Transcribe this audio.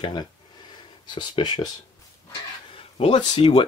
Kind of suspicious. Well, let's see what